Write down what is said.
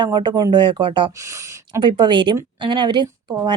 അങ്ങോട്ട് കൊണ്ടുപോയേക്കോ കേട്ടോ. അപ്പോൾ ഇപ്പോൾ വരും. അങ്ങനെ അവർ പോവാൻ.